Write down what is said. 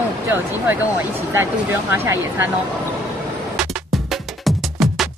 就有机会跟我一起在杜鹃花下野餐哦。